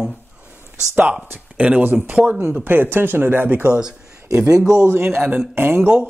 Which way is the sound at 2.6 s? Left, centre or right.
Right.